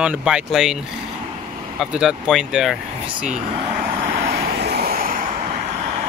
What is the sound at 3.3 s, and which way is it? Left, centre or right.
Speech, right.